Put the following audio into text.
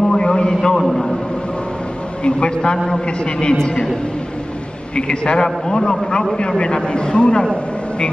E ogni donna in quest'anno che si inizia e che sarà buono proprio nella misura in